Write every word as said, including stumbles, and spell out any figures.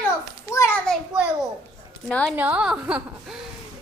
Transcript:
Fuera del juego. No, no.